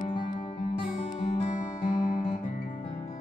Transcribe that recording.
(no speech)